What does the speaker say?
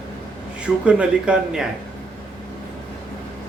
शुकनलिका न्याय.